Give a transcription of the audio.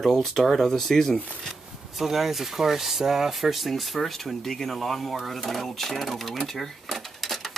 Old start of the season. So guys, of course, first things first, when digging a lawnmower out of the old shed over winter,